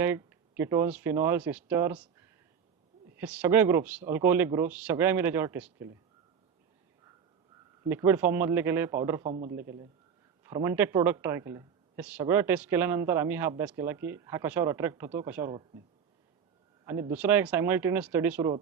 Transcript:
Ketones, phenols, esters, हे सगळे groups, alcoholic groups सगळे आम्ही त्याच्यावर टेस्ट केले. लिक्विड फॉर्ममधले केले, पावडर फॉर्ममधले केले, fermented product try केले. हे सगळं टेस्ट केल्यानंतर आम्ही हा अभ्यास केला की हा कशावर अट्रॅक्ट होतो, कशावर होत नाही. आणि दुसरा एक सायमल्टेनियस स्टडी सुरू होता.